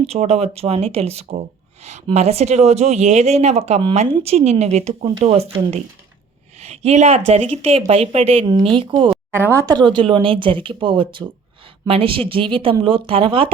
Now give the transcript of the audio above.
చూడవచ్చు అని తెలుసుకో. మరుసటి రోజు ఏదైనా ఒక మంచి నిన్ను వెతుక్కుంటూ వస్తుంది. ఇలా జరిగితే భయపడే నీకు తర్వాత రోజులోనే జరిగిపోవచ్చు. మనిషి జీవితంలో తర్వాత.